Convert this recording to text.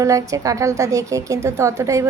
লাগছে কাঁঠালটা দেখে, কিন্তু ততটাই।